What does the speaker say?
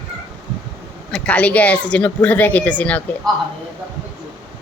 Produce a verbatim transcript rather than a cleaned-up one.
খালি গায়ে আছে জন্য পুরো দেখাইতেছি না ওকে।